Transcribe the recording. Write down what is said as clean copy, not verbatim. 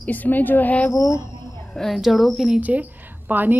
इसमें जो है वो जड़ों के नीचे पानी।